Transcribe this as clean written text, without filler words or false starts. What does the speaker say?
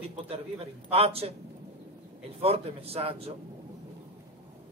Di poter vivere in pace è il forte messaggio.